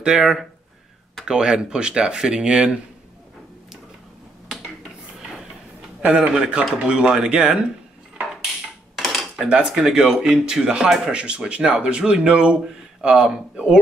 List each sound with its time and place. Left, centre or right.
0.0 s speech: centre
6.1 s speech: right
8.9 s cutlery: centre
9.5 s speech: centre